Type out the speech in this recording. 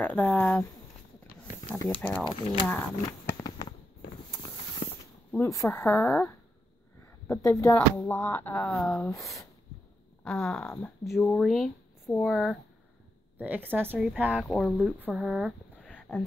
Not the apparel, the Loot for Her. But they've done a lot of jewelry for the accessory pack or Loot for Her. And